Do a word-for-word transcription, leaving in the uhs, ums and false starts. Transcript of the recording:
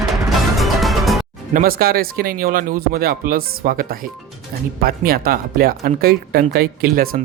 नमस्कार, S K nine Yeola न्यूजमध्ये आपलं स्वागत आहे आणि बातमी आता आपल्या अनकाई टणकाई किल्ल्यासंदर्भात.